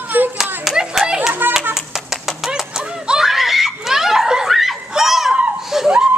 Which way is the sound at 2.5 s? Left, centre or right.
Centre.